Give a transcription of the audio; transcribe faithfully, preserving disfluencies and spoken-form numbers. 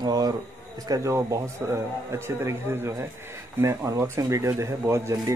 और इसका जो बहुत अच्छे तरीके से जो है मैं अनबॉक्सिंग वीडियो जो है बहुत जल्दी।